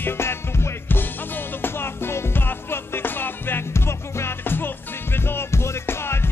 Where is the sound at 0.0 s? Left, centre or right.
Left.